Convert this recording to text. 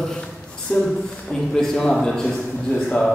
Sunt impresionat de acest gest.